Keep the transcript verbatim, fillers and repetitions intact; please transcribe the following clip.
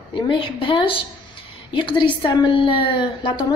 اللي ما يحبهاش يقدر يستعمل la tomate.